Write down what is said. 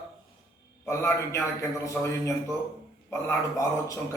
పల్నాడు విజ్ఞాన కేంద్రం సౌజన్యంతో పల్నాడు బాలోత్సవం.